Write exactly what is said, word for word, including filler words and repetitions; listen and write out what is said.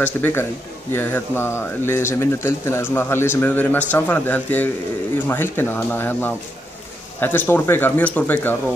Stærsti bikarinn. Ég, hérna, liðið sem vinnur deildina er svona það lið sem hefur verið mest sannfærandi held ég í svona heildina, þannig að hérna, þetta er stór bikar, mjög stór bikar. Og